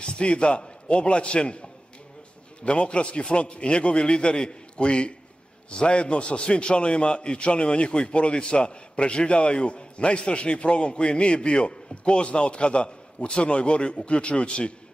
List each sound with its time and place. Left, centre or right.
0.0 s a man's voice: left